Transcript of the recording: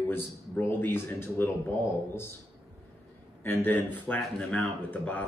Was roll these into little balls and then flatten them out with the bottom.